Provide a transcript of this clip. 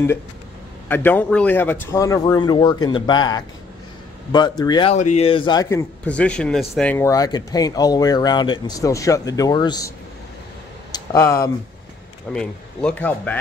I don't really have a ton of room to work in the back, but the reality is I can position this thing where I could paint all the way around it and still shut the doors. I mean, look how bad.